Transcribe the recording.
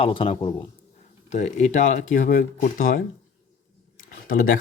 আলোচনা করব। তো এটা কীভাবে করতে হয় তাহলে দেখা।